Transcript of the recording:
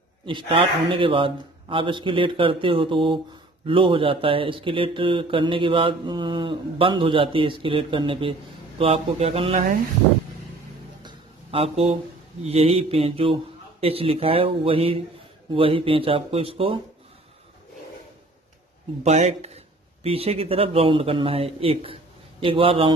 Start होने के बाद आप इसकी लेट करते हो तो वो लो हो जाता है। इसकी लेट करने के बाद बंद हो जाती है इसकी लेट करने पे। तो आपको क्या करना है, आपको यही पेंच जो एच लिखा है वही पेंच आपको इसको बैक पीछे की तरफ राउंड करना है, एक बार राउंड।